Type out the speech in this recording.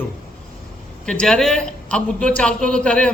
કે જ્યારે આ મુદ્દો ચાલતો હતો ત્યારે.